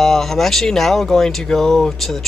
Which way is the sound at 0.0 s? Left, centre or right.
Centre.